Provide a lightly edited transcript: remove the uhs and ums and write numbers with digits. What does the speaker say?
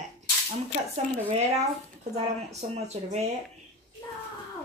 I'm going to cut some of the red off because I don't want so much of the red. No.